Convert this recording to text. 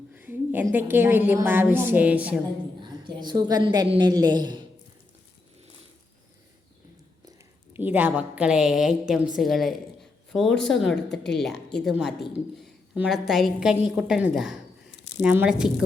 എന്തൊക്കെയാ വല്യമ്മ വിശേഷം? സുഖം തന്നെയല്ലേ? ഇതാ മക്കളെ ഐറ്റംസുകൾ. ഫ്രൂട്ട്സൊന്നും എടുത്തിട്ടില്ല, ഇത് മതി. നമ്മളെ തരിക്കഞ്ഞിക്കുട്ടനിതാ, നമ്മളെ ചിക്കു.